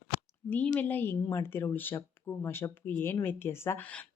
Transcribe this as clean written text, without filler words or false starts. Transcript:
ನೀವೆಲ್ಲ ಹೆಂಗೆ ಮಾಡ್ತೀರ? ಹುಳ್ಸೊಪ್ಪು ಮಸೊಪ್ಪಿಗೂ ಏನು ವ್ಯತ್ಯಾಸ?